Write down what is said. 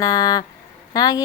Nagi.